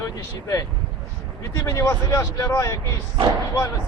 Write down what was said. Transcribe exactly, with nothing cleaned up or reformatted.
Сьогоднішній день. Від імені Василя Шкляра, який буквально.